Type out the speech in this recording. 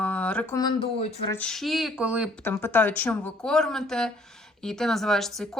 Рекомендують врачі, коли там питають, чим ви кормите, і ти називаєш цей